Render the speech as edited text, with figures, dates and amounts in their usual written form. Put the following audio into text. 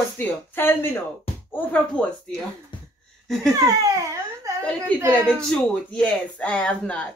To you? Tell me now. Who proposed to you? Yeah, Tell the people the truth. Yes, I have not.